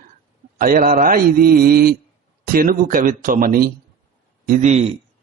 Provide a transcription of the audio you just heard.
అయ్యలారా, ఇది తెలుగు కవిత్వమని, ఇది